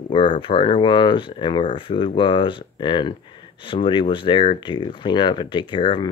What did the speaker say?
where her partner was and where her food was, and somebody was there to clean up and take care of him.